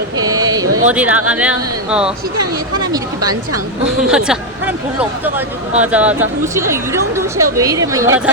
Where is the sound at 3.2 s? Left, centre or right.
Right.